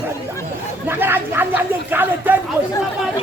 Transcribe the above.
நகராட்சி அங்கே அங்கே காலை தேடி போச்சு.